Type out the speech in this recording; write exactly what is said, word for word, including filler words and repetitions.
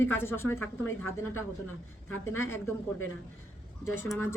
কাছে সবসময় থাকতো, তোমার এই ধার দেনাটা হতো না। ধার দেনা একদম করবে না। জয় সোনামা।